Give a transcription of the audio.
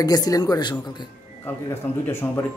গেছিলেন কয়টার সময় কালকে? কালকে গেছিলাম 2টার সময় বাড়িতে।